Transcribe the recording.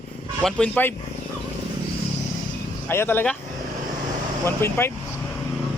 1.5. Ayaw talaga? 1.5?